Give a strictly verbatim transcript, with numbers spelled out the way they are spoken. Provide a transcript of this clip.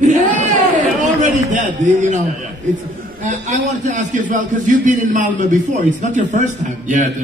They're already dead, you know. It's, uh, I wanted to ask you as well, because you've been in Malmö before. It's not your first time. Yeah.